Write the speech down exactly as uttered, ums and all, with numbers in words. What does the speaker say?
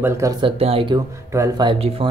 कर सकते हैं I Q twelve five G phone.